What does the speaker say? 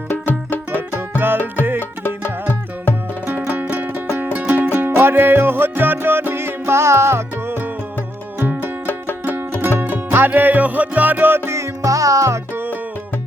কতকাল দেখি না তোমায়। আরে ও জননী মা গো, আরে ও দরদি মা গো।